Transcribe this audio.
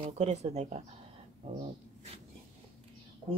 그래서 내가.